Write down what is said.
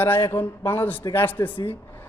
যারা এখন বাংলাদেশ থেকে আসতেছি।